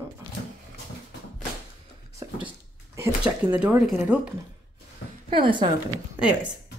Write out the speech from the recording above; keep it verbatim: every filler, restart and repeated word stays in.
So I'm just hip checking the door to get it open. Apparently it's not opening. Anyways.